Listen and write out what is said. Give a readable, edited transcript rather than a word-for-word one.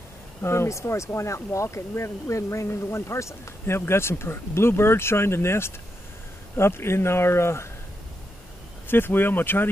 As far as going out and walking, we haven't ran into one person. Yeah, we've got some bluebirds trying to nest up in our fifth wheel. I'm gonna try to